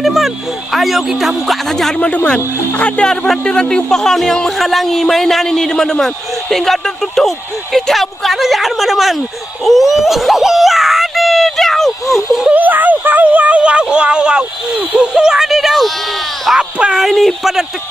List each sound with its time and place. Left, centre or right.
0.0 s speech: centre
2.0 s speech: left
3.4 s speech: centre
9.7 s a sound: centre
12.5 s speech: right; by 17.6 s centre